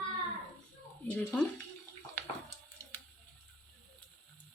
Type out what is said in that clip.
এই দেখুন।